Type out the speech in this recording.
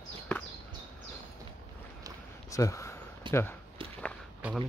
So, yeah. Well, let me